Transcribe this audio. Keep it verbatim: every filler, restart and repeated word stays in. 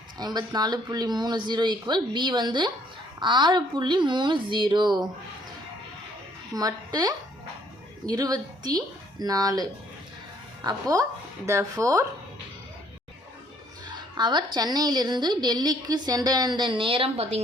ஐம்பத்தி நாலு புள்ளி மூணு zero equal B வந்து ஆறு புள்ளி மூணு ஜீரோ மட்டு இருபத்தி நாலு. அப்போது தேர்ஃபோர் அவர் சென்னையிலிருந்து டெல்லிக்கு சென்றடைந்த நேரம் பார்த்திங்கன்னா.